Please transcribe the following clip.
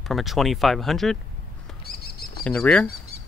From a 2500 in the rear.